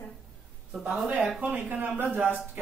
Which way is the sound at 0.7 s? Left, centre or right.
Centre.